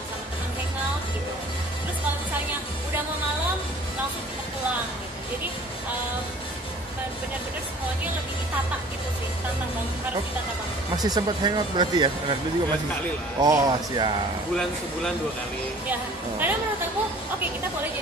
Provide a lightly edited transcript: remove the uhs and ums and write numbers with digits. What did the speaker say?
Sama teman hangout gitu. Terus kalau misalnya udah mau malam, langsung kita pulang gitu. Jadi benar-benar semuanya lebih ditata gitu sih, tata banget, harus ditata banget. Masih sempat hangout berarti ya? Anak dia juga masih. Kali lah. Oh, siap. Sebulan dua kali. Ya, karena menurut aku, oke, kita boleh.